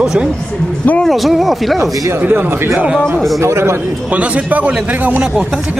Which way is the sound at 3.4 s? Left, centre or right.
Right.